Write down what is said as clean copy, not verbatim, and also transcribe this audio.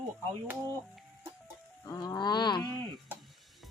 ลูกเขาอยู่ อ๋อ อืม